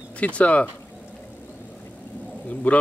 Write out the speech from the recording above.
T자 뭐라.